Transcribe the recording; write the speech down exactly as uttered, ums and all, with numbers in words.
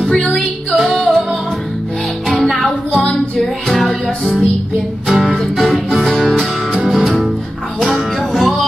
Really go. And I wonder how you're sleeping through the night. I hope you're